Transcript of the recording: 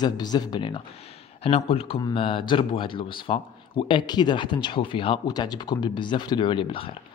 بزاف بنينه. أنا نقول لكم جربوا هذه الوصفة وأكيد راح تنجحوا فيها وتعجبكم بزاف وتدعوا لي بالخير.